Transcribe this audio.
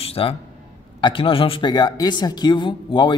Tá? Aqui nós vamos pegar esse arquivo, Huawei.